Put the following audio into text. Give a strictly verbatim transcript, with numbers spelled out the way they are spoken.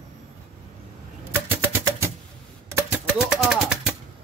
دقة.